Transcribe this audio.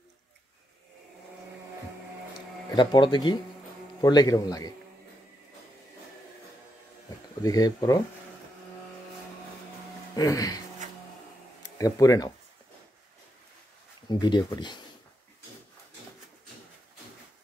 এটা পড়ো দেখি, পড়লে কিরকম লাগে? ওদিকে পড়ো, এটা পড়ে নাও, ভিডিও করি।